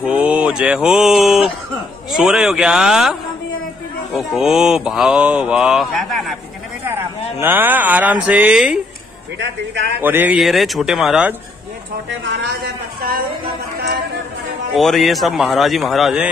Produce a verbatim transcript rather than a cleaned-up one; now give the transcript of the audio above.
हो जय हो। सो रहे हो क्या? ओहो भाव वाह ना, आराम से। और ये ये रहे छोटे महाराज, ये छोटे महाराज है, बच्चा है, और ये सब महाराज ही महाराज हैं।